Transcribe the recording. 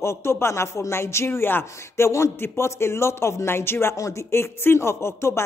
October now for Nigeria. They won't deport a lot of Nigeria on the 18th of October.